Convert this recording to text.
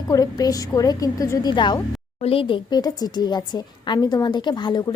করে প্রেস করে কিন্তু যদি দাও তাহলেই দেখবে এটা চিটিয়ে গেছে। আমি তোমাদেরকে ভালো করে।